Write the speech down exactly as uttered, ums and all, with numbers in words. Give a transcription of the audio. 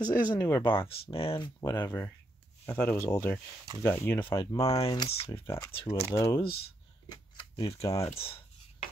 This is a newer box, man, whatever. I thought it was older. We've got Unified Minds. We've got two of those. We've got